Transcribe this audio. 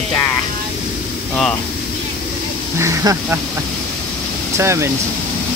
Oh. Determined.